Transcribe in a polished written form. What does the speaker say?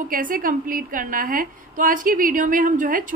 कैसे कंप्लीट करना है। तो आज की वीडियो में हम जो है।